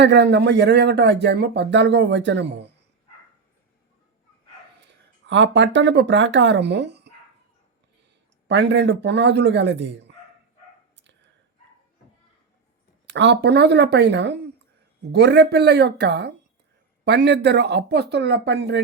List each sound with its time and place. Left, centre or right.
0.0 s speech: right
4.8 s speech: right
8.4 s speech: right
10.9 s whispering: right
13.1 s speech: right